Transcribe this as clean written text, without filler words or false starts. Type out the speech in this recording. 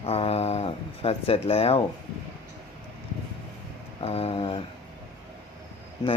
แฟลชเสร็จแล้ว ใน